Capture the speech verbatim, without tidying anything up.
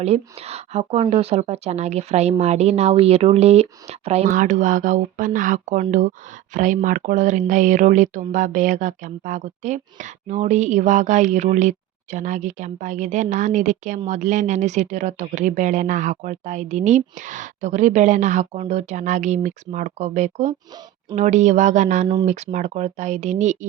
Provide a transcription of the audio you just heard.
ಹಾಕ್ಕೊಂಡು ಸ್ವಲ್ಪ ಚೆನ್ನಾಗಿ ಫ್ರೈ ಮಾಡಿ. ನಾವು ಈರುಳ್ಳಿ ಫ್ರೈ ಮಾಡುವಾಗ ಉಪ್ಪನ್ನು ಹಾಕ್ಕೊಂಡು ಫ್ರೈ ಮಾಡ್ಕೊಳ್ಳೋದ್ರಿಂದ ಈರುಳ್ಳಿ ತುಂಬ ಬೇಗ ಕೆಂಪಾಗುತ್ತೆ. ನೋಡಿ, ಇವಾಗ ಈರುಳ್ಳಿ ಚೆನ್ನಾಗಿ ಕೆಂಪಾಗಿದೆ. ನಾನು ಇದಕ್ಕೆ ಮೊದಲೇ ನೆನೆಸಿಟ್ಟಿರೋ ತೊಗರಿಬೇಳೆನ ಹಾಕ್ಕೊಳ್ತಾ ಇದ್ದೀನಿ. ತೊಗರಿಬೇಳೆನ ಹಾಕ್ಕೊಂಡು ಚೆನ್ನಾಗಿ ಮಿಕ್ಸ್ ಮಾಡ್ಕೋಬೇಕು. ನೋಡಿ, ಇವಾಗ ನಾನು ಮಿಕ್ಸ್ ಮಾಡ್ಕೊಳ್ತಾ ಇದ್ದೀನಿ.